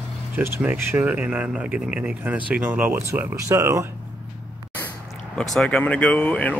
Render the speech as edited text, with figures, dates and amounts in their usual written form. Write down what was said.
Just to make sure, and I'm not getting any kind of signal at all whatsoever. So, looks like I'm gonna go and